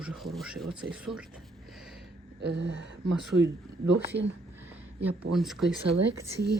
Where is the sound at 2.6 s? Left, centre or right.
Right.